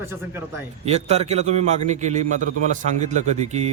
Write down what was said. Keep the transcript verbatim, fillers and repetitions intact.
प्रशासन करत आहे. एक तारखेला तुम्ही मागणी केली, मात्र तुम्हाला सांगितलं कधी की?